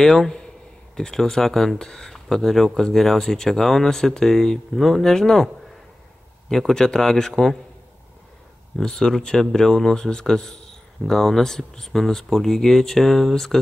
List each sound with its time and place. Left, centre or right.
0.0 s speech: centre
6.5 s speech: centre
8.7 s speech: centre